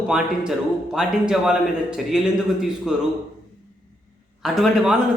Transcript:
పాటించరు? పాటించే వాళ్ళ మీద చర్యలు ఎందుకు తీసుకోరు? అటువంటి వాళ్ళను